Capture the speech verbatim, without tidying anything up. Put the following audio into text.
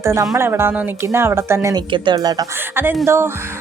നമ്മളെവിടാന്നോ നിൽക്കുന്നത് അവിടെ തന്നെ നിൽക്കത്തേ ഉള്ളൂ കേട്ടോ. അതെന്തോ.